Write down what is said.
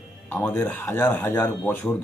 আমাদের হাজার হাজার বছর।